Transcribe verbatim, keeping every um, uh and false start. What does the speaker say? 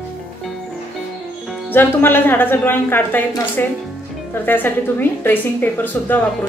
जर तुम्हाला झाडाचं ड्रॉइंग काढता येत नसेल तर त्यासाठी तुम्ही ट्रेसिंग पेपर सुद्धा वापरू.